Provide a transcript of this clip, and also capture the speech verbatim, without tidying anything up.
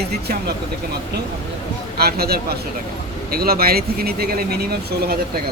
দিচ্ছি আমরা আপনাদেরকে মাত্র আট হাজার পাঁচশো টাকা। এগুলো বাইরে থেকে নিতে গেলে মিনিমাম ষোলো হাজার টাকা।